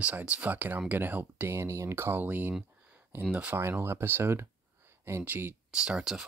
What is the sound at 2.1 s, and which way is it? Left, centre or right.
Speech, right.